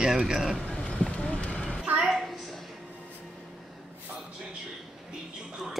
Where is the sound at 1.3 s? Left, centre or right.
Left.